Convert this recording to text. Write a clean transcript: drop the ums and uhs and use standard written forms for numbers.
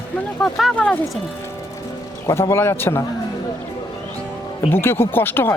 মানে কথা বলা যাচ্ছে না। কথা বলা যাচ্ছে না, বুকে খুব কষ্ট হয়।